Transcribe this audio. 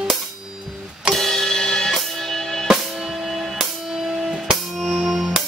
(no speech)